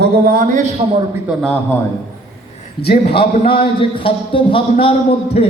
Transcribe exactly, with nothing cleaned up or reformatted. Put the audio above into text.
ভগবানে সমর্পিত না হয়, যে ভাবনায়, যে খাদ্য ভাবনার মধ্যে।